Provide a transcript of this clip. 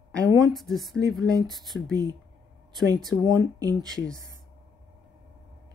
I want the sleeve length to be 21 inches.